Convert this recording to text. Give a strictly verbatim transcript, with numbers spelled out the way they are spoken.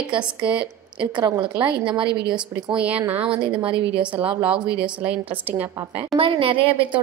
மேக்கர்ஸ்க்கு இருக்கிறவங்களுக்குலாம் இந்த மாதிரி வீடியோஸ் பிடிக்கும். ஏன் நான் வந்து இந்த மாதிரி வீடியோஸ் எல்லாம், vlog videos எல்லாம் இன்ட்ரெஸ்டிங்காக பார்ப்பேன். இந்த மாதிரி நிறைய பேர்த்தோட.